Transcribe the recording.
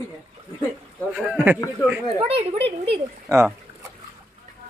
ആ.